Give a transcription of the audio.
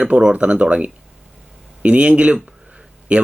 പ്രവർത്തനം തുടങ്ങി. ഇനിയെങ്കിലും.